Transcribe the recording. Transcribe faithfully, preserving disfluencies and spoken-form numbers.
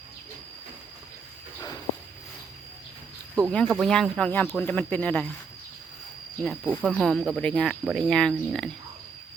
ปลูกหยังกับบ่ย่างพี่น้องยามพ้นแต่มันเป็นอะไร นี่นะปลูกผักหอมกับบริงะบริย่างอันนี้นะนี่